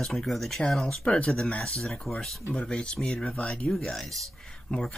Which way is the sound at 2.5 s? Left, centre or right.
Centre.